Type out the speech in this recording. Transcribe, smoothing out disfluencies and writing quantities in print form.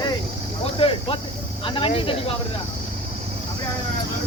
அந்த வண்டியை தள்ளிக்கோ. அவருதான்.